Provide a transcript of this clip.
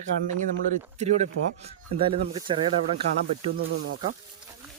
കാണണമെങ്കിൽ നമ്മളൊരു ഇത്തിരി കൂടെ പോകാം. എന്തായാലും നമുക്ക് ചിറയുടെ അവിടെ കാണാൻ പറ്റുമെന്നൊന്ന് നോക്കാം.